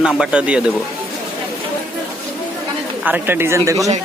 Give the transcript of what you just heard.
নাম্বারটা দিয়ে দেবো। আরেকটা ডিজাইন দেখুন।